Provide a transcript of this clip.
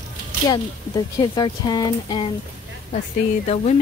Yeah, the kids are 10, and let's see, the women.